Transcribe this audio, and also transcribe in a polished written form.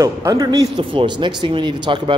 So underneath the floors, next thing we need to talk about.